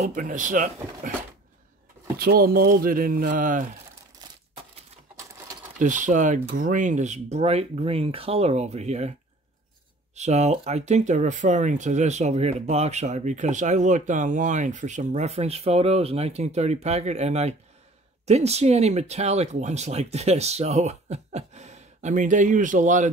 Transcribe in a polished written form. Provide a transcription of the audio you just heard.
Open this up. It's all molded in this green, this bright green color over here. So I think they're referring to this over here, the box art, because I looked online for some reference photos, 1930 Packard, and I didn't see any metallic ones like this. So, I mean, they used a lot of